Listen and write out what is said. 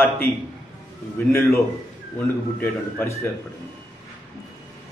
Party వెన్నుల్లో వణుకు పుట్టేటువంటి పరిస్థితి ఏర్పడింది.